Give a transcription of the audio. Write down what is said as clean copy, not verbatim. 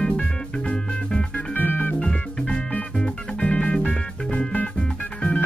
(no speech)